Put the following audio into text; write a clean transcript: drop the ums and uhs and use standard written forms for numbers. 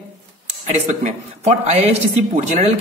Respect में। For IIST Shibpur general.